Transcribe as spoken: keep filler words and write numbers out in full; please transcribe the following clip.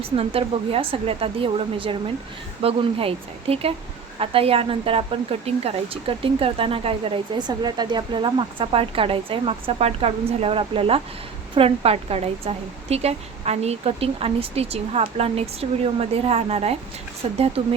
नंतर बघूया. सगळ्यात आधी एवढं मेजरमेंट बघून घ्यायचं आहे. ठीक आहे. आता यानंतर आपण कटिंग करायची. कटिंग करताना काय करायचं आहे, सगळ्यात आधी आपल्याला मागचा पार्ट काढायचा आहे. मागचा पार्ट काढून झाल्यावर आपल्याला फ्रंट पार्ट काढायचा आहे. ठीक आहे. आणि कटिंग आणि स्टिचिंग हा आपला नेक्स्ट व्हिडिओमध्ये राहणार आहे. सध्या तुम्ही.